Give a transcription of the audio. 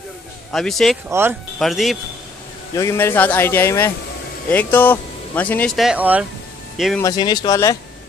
अभिषेक और प्रदीप, जो कि मेरे साथ ITI में, एक तो मशीनिस्ट है और ये भी मशीनिस्ट वाला है।